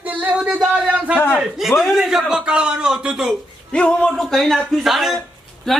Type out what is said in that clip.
દિલ્હી સુધી જવા દેવાનું સાથે. ઈ દિલ્હી કે પકડવાનું આવતું હતું. એ હું મોટું કઈ નાખ્યું છે. તાણે?